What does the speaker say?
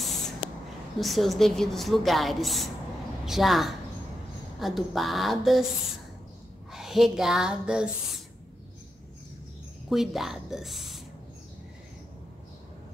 Nos seus devidos lugares, já adubadas, regadas, cuidadas.